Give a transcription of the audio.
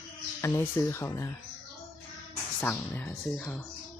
อันนี้ซื้อเขานะ สั่งนะคะซื้อเขา